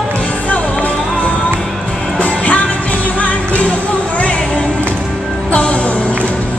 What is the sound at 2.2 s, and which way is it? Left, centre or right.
Music, left.